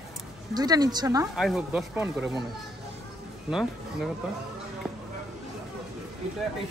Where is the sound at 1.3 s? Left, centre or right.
Centre.